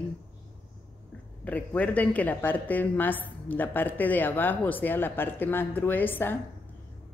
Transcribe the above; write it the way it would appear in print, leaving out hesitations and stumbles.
Recuerden que la parte de abajo, o sea, la parte más gruesa,